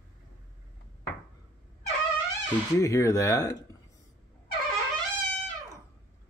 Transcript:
Did you hear that?